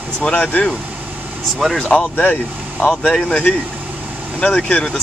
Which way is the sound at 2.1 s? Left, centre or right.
Left.